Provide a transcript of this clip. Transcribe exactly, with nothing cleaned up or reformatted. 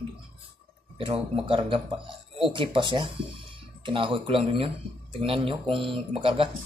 Pero kumakarga pa. Okay pa siya. Kinahoy ko lang din yun. Tingnan nyo kung kumakarga.